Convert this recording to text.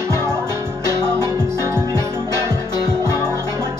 Oh, I hope you sent me some work. Oh, my.